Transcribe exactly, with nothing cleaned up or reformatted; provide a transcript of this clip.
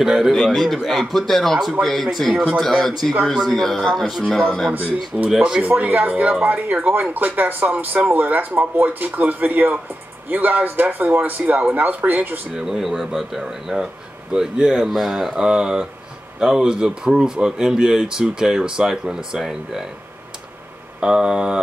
At it like, They need to hey, put that on two K eighteen. Put the uh, Tee Grizzley uh, instrumental on that bitch. Ooh, that but before you guys get up out of here, go ahead and click that something similar. That's my boy T-Clip's video. You guys definitely want to see that one. That was pretty interesting. Yeah, we ain't worried about that right now. But yeah, man, uh, that was the proof of N B A two K recycling the same game. Uh.